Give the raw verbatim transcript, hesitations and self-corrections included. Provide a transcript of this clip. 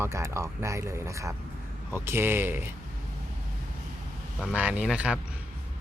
อากาศออกได้เลยนะครับ โอเค ประมาณนี้นะครับ